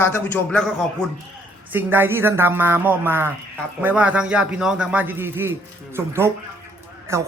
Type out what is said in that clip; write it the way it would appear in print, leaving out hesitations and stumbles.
ท่านผู้ชมแล้วก็ขอบคุณสิ่งใดที่ท่านทำมามอบมา ครับผม ไม่ว่าทางญาติพี่น้องทางบ้านที่ดีที่สมทบ